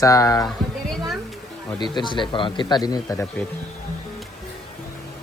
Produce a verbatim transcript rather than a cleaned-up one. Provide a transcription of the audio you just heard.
Sa Dire lang. Oh, dito sila ipakaon. Kita din yung tadapit.